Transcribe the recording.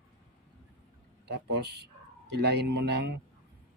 Tapos, hilahin mo ng